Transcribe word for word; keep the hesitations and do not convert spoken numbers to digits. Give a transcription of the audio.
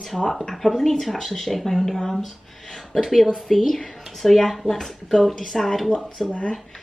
Top. I probably need to actually shave my underarms, but we will see. So yeah, let's go decide what to wear.